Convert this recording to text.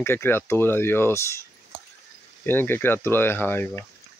Qué criatura, Dios. Miren qué criatura de jaiba.